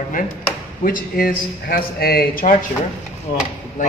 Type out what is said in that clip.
Which has a charger.